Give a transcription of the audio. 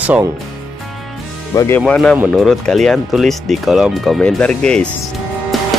Bagaimana menurut kalian? Tulis di kolom komentar guys.